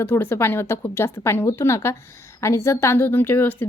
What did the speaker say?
थोडंसं पाणी होतं, खूप जास्त पाणी ओतू नका. आणि जर तांदूळ तुमचे व्यवस्थित.